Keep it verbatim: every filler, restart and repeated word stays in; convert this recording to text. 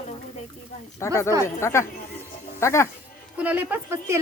टाका, जाऊ द्या, टाका टाका. कुणाला पाच पाच तेल.